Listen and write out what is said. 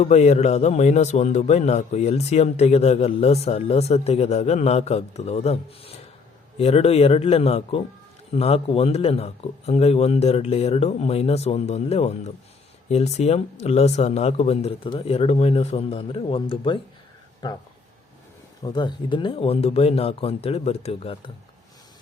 By 2 ಆದ minus 1 by 4. LCM ತೆಗೆದಾಗ ಲಸ, ಲಸ ತೆಗೆದಾಗ ನಾಲ್ಕು ಆಗ್ತದೆ, ಹೌದಾ? ಎರಡು ಎರಡಲೆ ನಾಲ್ಕು, ನಾಲ್ಕು ಒಂದಲೇ ನಾಲ್ಕು. ಹಂಗಾಗಿ ಒಂದೆರಡಲೆ ಎರಡು, ಮೈನಸ್ ಒಂದು ಒಂದಲೇ ಒಂದು. LCM ಲಸ ನಾಲ್ಕು ಬಂದಿರ್ತದೆ. ಎರಡು ಮೈನಸ್ ಒಂದು ಅಂದರೆ 1 ಬೈ 4, ಹೌದಾ? ಇದನ್ನೇ 1 ಬೈ 4 ಅಂತೇಳಿ ಬರ್ತೀವಿ ಘಾತಾಂಕ.